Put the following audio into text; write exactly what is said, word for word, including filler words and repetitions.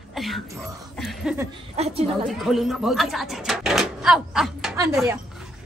भौजी खोलू ना भौजी। अच्छा अच्छा अच्छा, आओ आओ अंदर आओ।